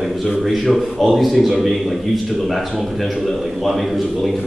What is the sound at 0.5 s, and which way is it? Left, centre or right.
A man's voice, centre.